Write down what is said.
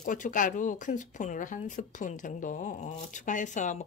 고춧가루 큰 스푼으로 한 스푼 정도 추가해서.